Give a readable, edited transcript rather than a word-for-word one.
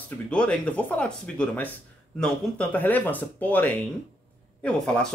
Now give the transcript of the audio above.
Distribuidora, ainda vou falar de distribuidora, mas não com tanta relevância. Porém, eu vou falar